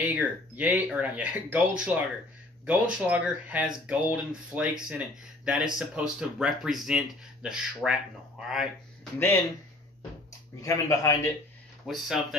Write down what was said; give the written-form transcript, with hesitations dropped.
Jaeger, or not Jaeger, Goldschlager. Goldschlager has golden flakes in it. That is supposed to represent the shrapnel, all right? And then you come in behind it with something.